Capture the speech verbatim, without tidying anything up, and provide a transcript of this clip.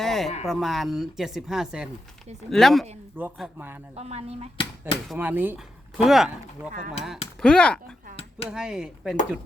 ประมาณ เจ็ดสิบห้า เซน แล้ว รั้วคอกม้านั่นแหละ ประมาณนี้ไหม เออประมาณนี้ เพื่อ รั้วคอกม้า เพื่อ ต้นขา เพื่อให้เป็นจุด